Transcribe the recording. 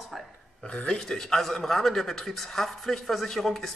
Richtig, also im Rahmen der Betriebshaftpflichtversicherung ist